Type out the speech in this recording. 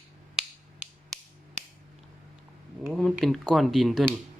โอ้ มันเป็นก้อนดินตัวนี้